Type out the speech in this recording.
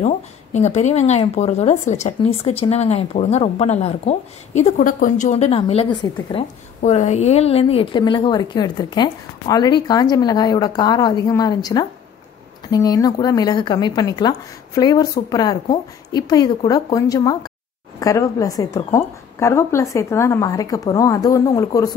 நீங்கள் பெரிய வெங்காயம் போடுறதோட சில சட்னிஸ்க்கு சின்ன வெங்காயம் போடுங்க, ரொம்ப நல்லாயிருக்கும். இது கூட கொஞ்சோண்டு நான் மிளகு சேர்த்துக்கிறேன். ஒரு 7லேருந்து 8 மிளகு வரைக்கும் எடுத்திருக்கேன். ஆல்ரெடி காஞ்ச மிளகாயோட காரம் அதிகமாக இருந்துச்சுன்னா நீங்கள் இன்னும் கூட மிளகு கம்மி பண்ணிக்கலாம். ஃப்ளேவர் சூப்பராக இருக்கும். இப்போ இது கூட கொஞ்சமாக கருவேப்பிலை சேர்த்துருக்கோம். கருவேப்பிலை சேர்த்து தான் நம்ம அரைக்க போகிறோம். அது வந்து உங்களுக்கு ஒரு